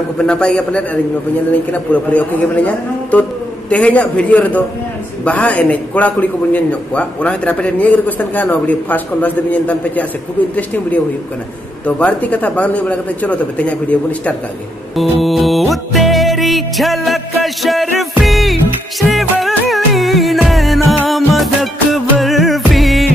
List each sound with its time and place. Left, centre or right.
0.2 s a man's voice: centre
15.0 s music: centre